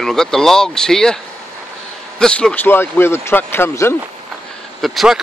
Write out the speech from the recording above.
And we've got the logs here. This looks like where the truck comes in. The truck